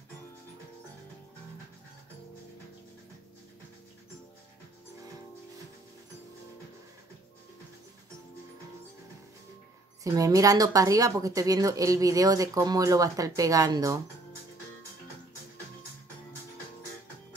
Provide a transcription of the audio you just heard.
Se me ve mirando para arriba porque estoy viendo el video de cómo lo va a estar pegando.